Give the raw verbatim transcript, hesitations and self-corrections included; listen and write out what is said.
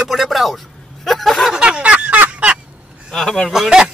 Pone bravos. Ah, Marconi.